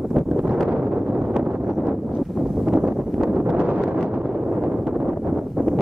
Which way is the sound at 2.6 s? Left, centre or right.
Right.